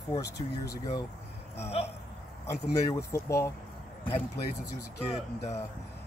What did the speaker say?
For us 2 years ago, unfamiliar with football, hadn't played since he was a kid, and